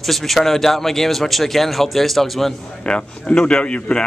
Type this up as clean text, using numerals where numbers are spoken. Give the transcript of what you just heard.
Just been trying to adapt my game as much as I can and help the IceDogs win. Yeah, no doubt you've been